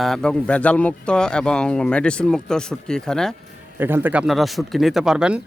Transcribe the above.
এবং ভেজাল মুক্ত এবং মেডিসিন মুক্ত শুটকি এখান থেকে আপনারা শুটকি নিতে পারবেন।